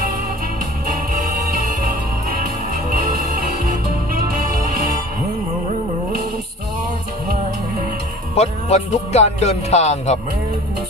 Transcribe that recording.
เพลิดเพลินทุกการเดินทางครับ